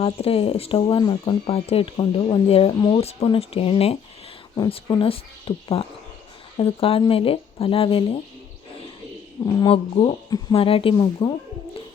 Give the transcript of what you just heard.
ಪಾತ್ರೆ stove on ಮಾಡ್ಕೊಂಡು ಪಾತ್ರೆ ಇಟ್ಕೊಂಡು ಒಂದು 3 ಸ್ಪೂನಷ್ಟು ಎಣ್ಣೆ, 1 ಸ್ಪೂನಷ್ಟು ತುಪ್ಪ. ಅದಕ್ಕಾದಮೇಲೆ ಪಲಾವ್ ಎಲೆ, ಮೊಗ್ಗು, ಮರಾಠಿ ಮೊಗ್ಗು.